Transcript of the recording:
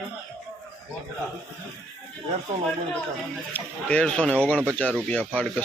1349 રૂપિયા ફાડ.